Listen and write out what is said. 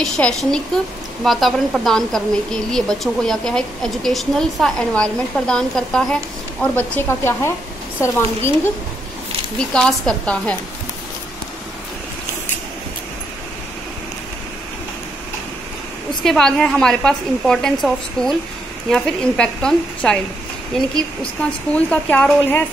शैक्षणिक वातावरण प्रदान करने के लिए बच्चों को यह क्या है, एजुकेशनल सा एनवायरनमेंट प्रदान करता है और बच्चे का क्या है, सर्वांगीण विकास करता है। उसके बाद है हमारे पास importance of school या फिर impact on child, यानी कि उसका स्कूल का क्या रोल है।